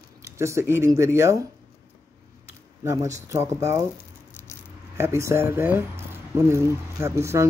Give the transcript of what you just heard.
Just an eating video. Not much to talk about. Happy Saturday. I mean, happy Sunday.